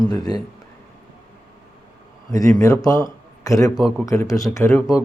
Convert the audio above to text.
ఇది మిరప కరివేపాకు కలిపేసాం. కరివేపాకు.